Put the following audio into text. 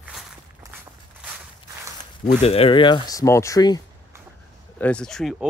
Wooded area, small tree. There's a tree